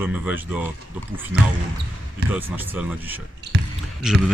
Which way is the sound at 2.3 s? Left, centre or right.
Centre.